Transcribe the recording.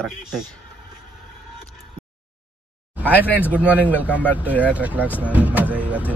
ಕರೆಕ್ಟಾಗಿ. Hi friends, good morning, welcome back to Air Trek Vlogs. ನಾನು ನಿಮ್ಮ ಅಜಯ್. ಇವತ್ತು.